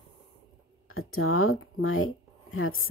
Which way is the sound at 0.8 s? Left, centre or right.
Left.